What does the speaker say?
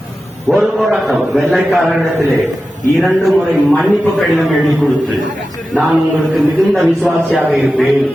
ஒரு போராட்டம். வெள்ளைக்காரரிடத்திலே 2 முறை மன்னிப்பு கடிதம் எழுதி கொடுத்து, நான் உங்களுக்கு மிகுந்த விசுவாசியாக இருப்பேன்.